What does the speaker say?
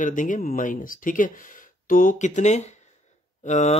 कर देंगे, माइनस, ठीक है। तो कितने?